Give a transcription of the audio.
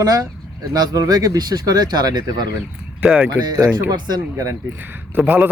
না, নাজমুল ভাইকে বিশ্বাস করে চারা নিতে পারবেন। Thank you, thank you. 100% guarantee. তো ভালো।